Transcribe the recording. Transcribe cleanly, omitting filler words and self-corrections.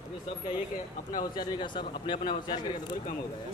अभी सब क्या ये कि अपना होशियार नहीं कर, सब अपने अपना होशियार करेगा तो थोड़ी काम होगा यार।